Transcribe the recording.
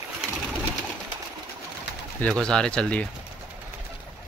देखो सारे चल दिए।